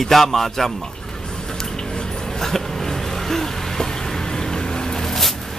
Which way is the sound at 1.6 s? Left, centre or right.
Left.